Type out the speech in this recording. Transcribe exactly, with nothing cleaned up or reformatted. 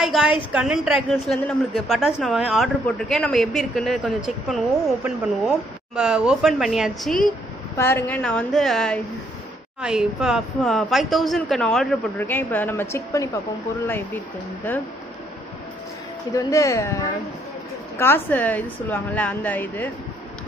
Hi guys, Kannan ட்ராக்கர்ஸ்லேருந்து நம்மளுக்கு பட்டாசு நான் ஆர்டர் போட்டிருக்கேன். நம்ம எப்படி இருக்குன்னு கொஞ்சம் செக் பண்ணுவோம், ஓப்பன் பண்ணுவோம். நம்ம ஓப்பன் பண்ணியாச்சு பாருங்கள். நான் வந்து இப்போ ஃபைவ் தௌசண்ட்க்கு நான் ஆர்டர் போட்டிருக்கேன். இப்போ நம்ம செக் பண்ணி பார்ப்போம் பொருள்லாம் எப்படி இருக்குன்ட்டு. இது வந்து காசு இது சொல்லுவாங்கள்ல, அந்த இது.